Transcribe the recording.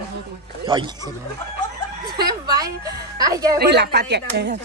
Ay. Bye. Ay, ya y la Patia.